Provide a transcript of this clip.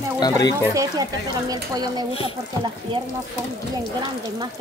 Tan rico. No sé, fíjate, pero a mí el pollo me gusta porque las piernas son bien grandes, más que